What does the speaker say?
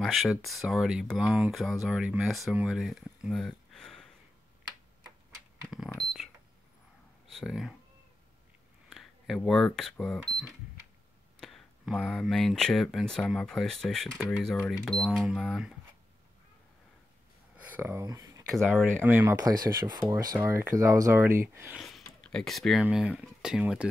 My shit's already blown because I was already messing with it. Look. Much. See. It works, but my main chip inside my PlayStation 3 is already blown, man. So, because I already, I mean my PlayStation 4, sorry, because I was already experimenting with this.